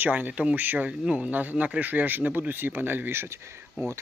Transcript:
Тому що, ну, на кришу я ж не буду цю панель вішати. От.